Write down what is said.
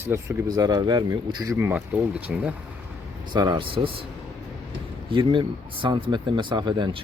Su gibi zarar vermiyor. Uçucu bir madde olduğu için de zararsız. 20 santimetre mesafeden.